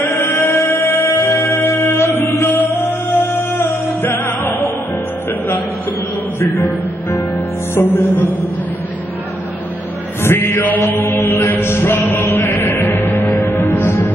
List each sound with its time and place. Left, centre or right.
0.0 s music: left
6.5 s music: left
10.2 s chant: left
12.3 s music: left